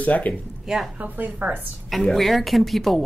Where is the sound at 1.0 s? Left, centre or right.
Right.